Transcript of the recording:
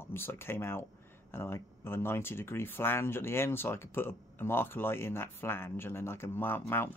Arms that came out, and I have a 90-degree flange at the end, so I could put a Markerlight in that flange, and then I can mount